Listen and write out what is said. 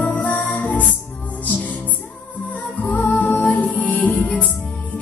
Ночь за околицей.